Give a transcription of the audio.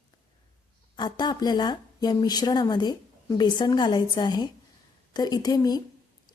आता आपल्याला या मिश्रणामध्ये बेसन घालायचं आहे. तर इथे मी